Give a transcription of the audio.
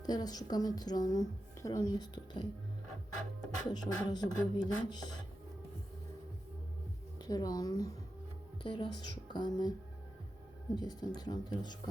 Teraz szukamy tronu. Tron jest tutaj. Też od razu go widać. Tron. Teraz szukamy. Gdzie jest ten tron? Teraz szukamy.